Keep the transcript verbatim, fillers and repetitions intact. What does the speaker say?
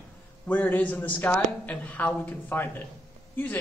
Where it is in the sky and how we can find it. Using